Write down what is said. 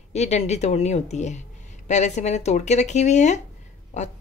ये डंडी तोड़नी होती है। पहले से मैंने तोड़ के रखी हुई है और।